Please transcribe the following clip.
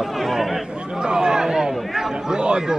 Vodo.